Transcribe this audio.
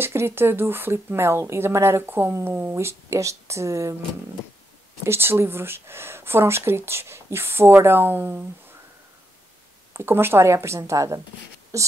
Escrita do Filipe Melo e da maneira como estes livros foram escritos e como a história é apresentada.